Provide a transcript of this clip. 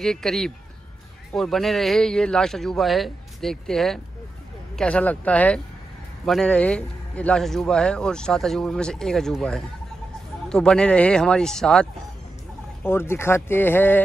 के करीब। और बने रहे, ये लास्ट अजूबा है, देखते हैं कैसा लगता है। बने रहे, ये लास्ट अजूबा है और 7 अजूबे में से एक अजूबा है। तो बने रहे हमारी साथ और दिखाते हैं।